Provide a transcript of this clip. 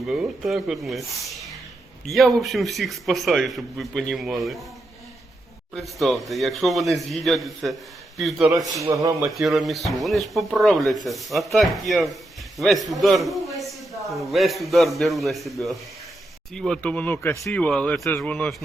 Вот так от ми. Я, в общем, всіх спасаю, щоб ви понімали. Представте, якщо вони з'їдять це 1,5 кілограма тірамісу, вони ж поправляться. А так я весь удар беру на себе. Красиво то воно красиво, але це ж воно ж.